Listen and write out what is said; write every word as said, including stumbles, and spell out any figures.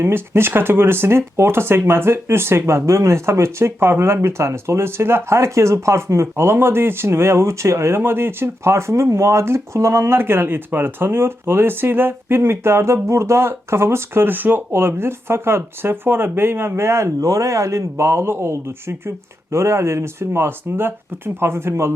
Niş kategorisinin orta segment ve üst segment bölümüne hitap edecek parfümlerden bir tanesi. Dolayısıyla herkes bu parfümü alamadığı için veya bu bütçeyi ayıramadığı için parfümü muadil kullananlar genel itibariyle tanıyor. Dolayısıyla bir miktarda burada kafamız karışıyor olabilir. Fakat Sephora, Beymen veya L'Oreal'in bağlı olduğu, çünkü L'Oreal dediğimiz firma aslında bütün parfüm firmaları